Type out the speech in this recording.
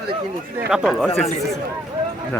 কাতল, আচ্ছা আচ্ছা আচ্ছা। না।